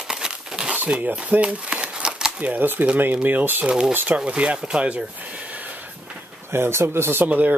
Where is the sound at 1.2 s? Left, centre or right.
Right.